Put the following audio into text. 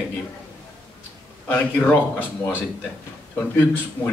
Ainakin rohkas mua sitten. Se on yksi muiden.